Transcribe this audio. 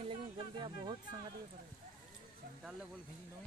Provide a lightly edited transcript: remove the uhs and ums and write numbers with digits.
ଲେକିନ୍ ଗୋଲ ଦିଆ ବହୁତ ସାଂଘାତିକ କରେ। ସେଣ୍ଟ୍ରାଲ ବଲ୍ ଖେଳି।